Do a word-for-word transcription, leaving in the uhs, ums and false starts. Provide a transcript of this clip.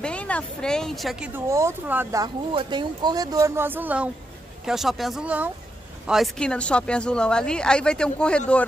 Bem na frente, aqui do outro lado da rua, tem um corredor no Azulão, que é o Shopping Azulão. Ó, a esquina do Shopping Azulão ali, aí vai ter um corredor.